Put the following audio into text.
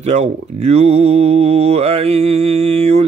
ترجو أن.